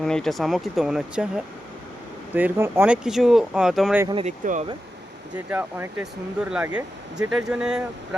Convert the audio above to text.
এটা শামুকই তো মনে হচ্ছে, হ্যাঁ। তো এরকম অনেক কিছু তোমরা এখানে দেখতে পাবে, যেটা অনেকটাই সুন্দর লাগে, যেটার জন্যে।